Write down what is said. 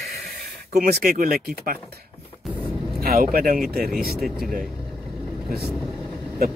Kom ons kyk hoe lyk die pad. I hope I don't get arrested today, because the